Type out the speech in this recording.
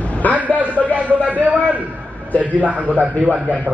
Anda sebagai anggota dewan, jadilah anggota dewan yang